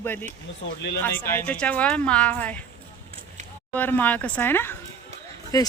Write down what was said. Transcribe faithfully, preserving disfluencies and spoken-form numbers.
बाहुबली मग सोडलेलं नाही. असं आहे. त्याच्यावर माळ आहे, वर माळ कसा आहे ना हे.